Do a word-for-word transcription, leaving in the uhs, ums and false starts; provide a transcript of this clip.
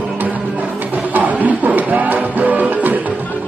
Àlíkò Dangote.